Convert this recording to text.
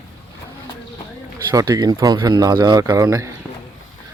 সঠিক ইনফরমেশন না জানার কারণে।